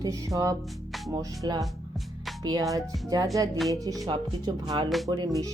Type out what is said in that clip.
সব মশলা, পেঁয়াজ যা যা দিয়েছি সব কিছু ভালো করে মিশিয়ে।